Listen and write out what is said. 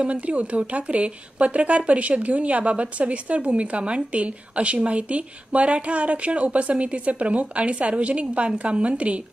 मुख्यमंत्री उद्धव ठाकरे पत्रकार परिषद घेऊन याबाबत सविस्तर भूमिका मांडतील, अशी माहिती मराठा आरक्षण उपसमितीचे प्रमुख आणि सार्वजनिक बांधकाम मंत्री.